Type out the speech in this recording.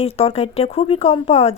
এই তরকারিটা খুবই কম পাওয়া।